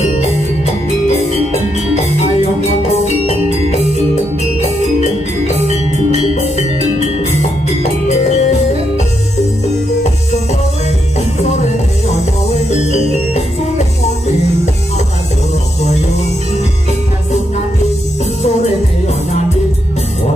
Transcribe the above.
Ayo ngono. Sore.